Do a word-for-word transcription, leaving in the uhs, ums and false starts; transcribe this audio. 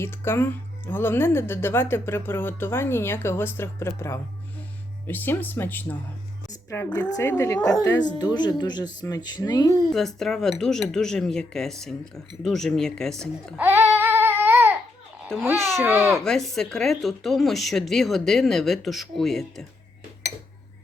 Діткам. Головне не додавати при приготуванні ніяких гострих приправ. Усім смачного! Справді, цей делікатес дуже-дуже смачний. Страва дуже-дуже м'якесенька. Дуже м'якесенька. Тому що весь секрет у тому, що дві години ви тушкуєте.